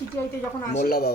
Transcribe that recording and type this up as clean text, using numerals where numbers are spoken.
সিটিআইতে যখন আসি। মোল্লা বাবা।